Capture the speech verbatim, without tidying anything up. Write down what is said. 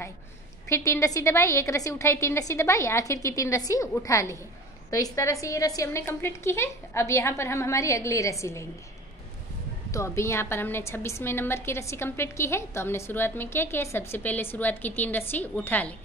फिर तीन रस्सी दबाई, एक रस्सी उठाई, तीन रस्सी दबाई, आखिर की तीन रस्सी उठा ली है। तो इस तरह से ये रस्सी हमने कंप्लीट की है। अब यहाँ पर हम हमारी अगली रस्सी लेंगे। तो अभी यहाँ पर हमने छब्बीसवें नंबर की रस्सी कंप्लीट की है। तो हमने शुरुआत में क्या किया, सबसे पहले शुरुआत की तीन रस्सी उठा ली।